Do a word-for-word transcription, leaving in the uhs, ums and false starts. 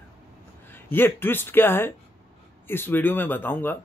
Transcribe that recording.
ये ट्विस्ट क्या है इस वीडियो में बताऊंगा।